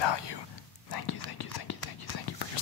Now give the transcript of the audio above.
Value. Thank you, thank you, thank you, thank you, thank you for your